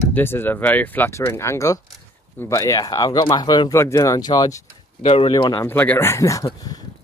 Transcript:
This is a very flattering angle, but yeah, I've got my phone plugged in on charge. Don't really want to unplug it right now.